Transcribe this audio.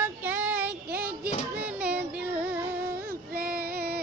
कह के जिसने दिल से।